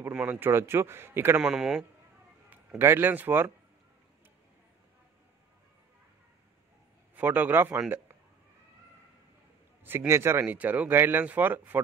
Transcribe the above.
ఇప్పుడు మనం చూడొచ్చు, ఇక్కడ మనము guidelines for photograph and signature అని ఇచ్చారు. Guidelines for